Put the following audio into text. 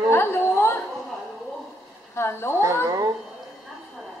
Hallo? Hallo? Hallo.